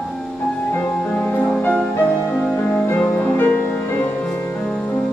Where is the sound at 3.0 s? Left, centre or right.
Left.